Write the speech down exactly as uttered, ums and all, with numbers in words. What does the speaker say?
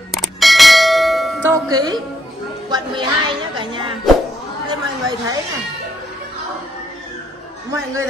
Tô Ký, quận mười hai nhé cả nhà. Đây mọi người thấy này. Mọi người.